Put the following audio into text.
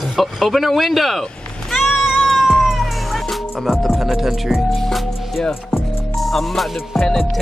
Open her window. I'm at the penitentiary. Yeah, I'm at the penitentiary.